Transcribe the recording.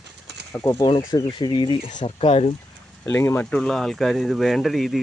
Aquaponics കൃഷി രീതി സർക്കാരും അല്ലെങ്കിൽ മറ്റുള്ള ആൾക്കാരും ഇത് വേണ്ട രീതിയിൽ.